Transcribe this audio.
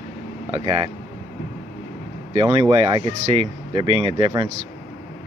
Okay. The only way I could see there being a difference